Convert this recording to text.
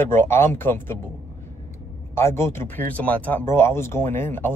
Bro, I'm comfortable. I go through periods of my time, bro. I was going in. I